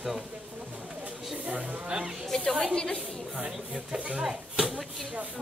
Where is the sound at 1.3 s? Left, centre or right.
Right.